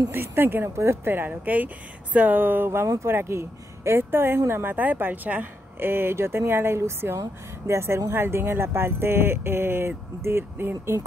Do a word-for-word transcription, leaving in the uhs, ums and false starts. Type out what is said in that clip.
Estoy tan que no puedo esperar, ¿ok? So, vamos por aquí. Esto es una mata de parcha. Eh, yo tenía la ilusión de hacer un jardín en la parte eh,